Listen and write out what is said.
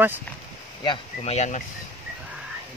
Mas? Ya, lumayan, Mas.